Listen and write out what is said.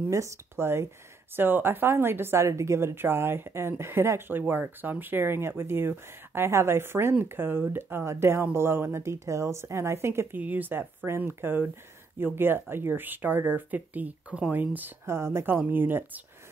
Mistplay. So I finally decided to give it a try, and it actually works. So I'm sharing it with you. I have a friend code down below in the details, and I think if you use that friend code, you'll get your starter 50 coins. They call them units.